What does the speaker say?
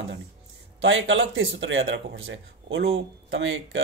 વાંધો નહીં. તો આ એક અલગથી સૂત્ર યાદ રાખવું પડશે. ઓલું તમે એક.